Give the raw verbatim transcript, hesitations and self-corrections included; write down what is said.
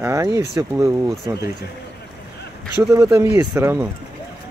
А они все плывут, смотрите. Что-то в этом есть все равно.